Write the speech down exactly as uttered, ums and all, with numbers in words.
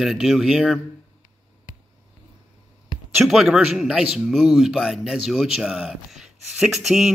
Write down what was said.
Gonna do here. Two-point conversion. Nice moves by Nezuocha. sixteen.